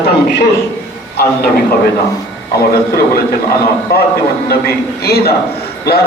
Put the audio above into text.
শেষ, আর নবী হবে না। আমার রাসূল বলেছেন, আনা খাতিমুন নবিয়্যিনা লা।